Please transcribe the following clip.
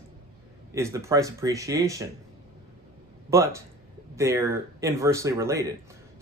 is the price appreciation, but they're inversely related.